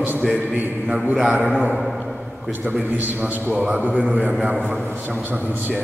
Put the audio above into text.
Pistelli inaugurarono questa bellissima scuola dove noi siamo stati insieme.